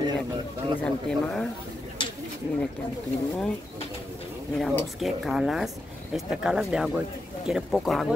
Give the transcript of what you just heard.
Mira aquí, crisantema. Mira aquí anturium. Mira bosque, calas. Esta calas de agua, quiere poco agua.